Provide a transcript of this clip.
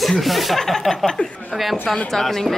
Okay, I'm gonna talk in English.